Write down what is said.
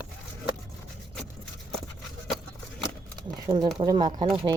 সুন্দর করে মাখানো হয়ে।